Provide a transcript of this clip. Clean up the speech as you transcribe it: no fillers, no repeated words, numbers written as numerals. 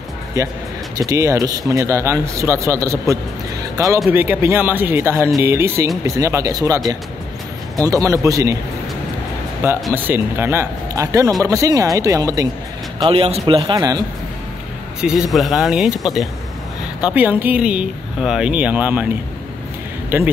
Ya, jadi harus menyertakan surat-surat tersebut. Kalau BPKB-nya masih ditahan di leasing, biasanya pakai surat ya untuk menebus ini bak mesin, karena ada nomor mesinnya, itu yang penting. Kalau yang sebelah kanan, sisi sebelah kanan ini cepat ya, tapi yang kiri, wah ini yang lama nih. Dan